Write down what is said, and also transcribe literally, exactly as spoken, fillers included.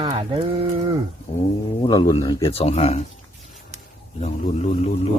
เด้อ โอ้เรารุ่นถึงเจ็ดสองห้าพี่น้องรุ่นรุ่นรุ่นรุ่น.